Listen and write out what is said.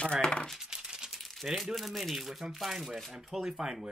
All right. They didn't do it in the mini, which I'm fine with. I'm totally fine with.